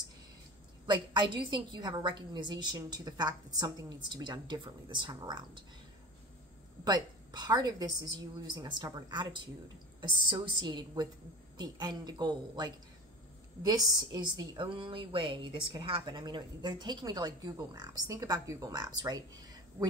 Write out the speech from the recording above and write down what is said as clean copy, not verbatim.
Like, I do think you have a recognition to the fact that something needs to be done differently this time around. But part of this is you losing a stubborn attitude associated with the end goal. Like, this is the only way this could happen. I mean, they're taking me to like Google Maps. Think about Google Maps, right? When